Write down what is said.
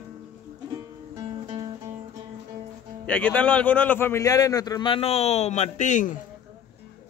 Y aquí están algunos de los familiares de nuestro hermano Martín.